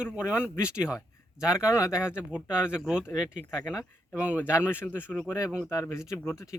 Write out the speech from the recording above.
পরিমাণ বৃষ্টি হয়, যার কারণে দেখা যাচ্ছে ভুট্টার যে গ্রোথ এটা ঠিক থাকে না এবং জার্মিনেশন থেকে শুরু করে এবং তার ভেজিটেটিভ গ্রোথ ঠিক।